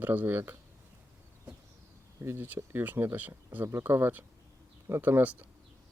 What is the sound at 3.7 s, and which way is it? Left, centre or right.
Speech, right.